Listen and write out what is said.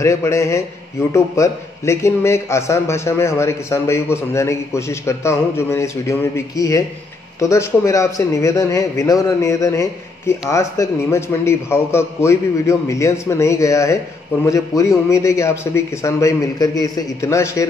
भरे पड़े हैं यूट्यूब पर, लेकिन मैं एक आसान भाषा में हमारे किसान भाइयों को समझाने की कोशिश करता हूं, जो मैंने इस वीडियो में भी की है। तो दर्शकों, मेरा आपसे निवेदन है, विनम्र निवेदन है कि आज तक नीमच मंडी भाव का कोई भी वीडियो मिलियंस में नहीं गया है और मुझे पूरी उम्मीद है कि आप सभी किसान भाई मिलकर के इसे इतना शेयर